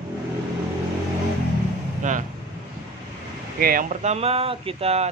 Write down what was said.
Nah, oke, yang pertama kita